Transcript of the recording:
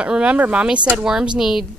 Remember, Mommy said worms need